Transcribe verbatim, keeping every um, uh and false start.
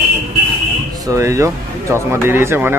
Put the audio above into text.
So এই যে চশমা দিয়ে দিয়েছে, মানে।